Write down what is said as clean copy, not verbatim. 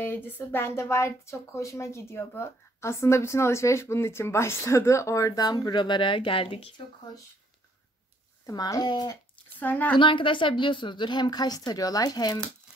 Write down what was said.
Tarayıcısı bende vardı. Çok hoşuma gidiyor bu. Aslında bütün alışveriş bunun için başladı. Oradan buralara geldik. Çok hoş. Tamam. Sonra Bunu arkadaşlar biliyorsunuzdur. Hem kaş tarıyorlar hem